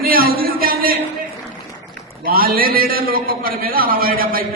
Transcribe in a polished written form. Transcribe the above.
Housing స్కామ్లే. వాళ్ళే లీడర్లు, ఒక్కొక్కడి మీద 60-70.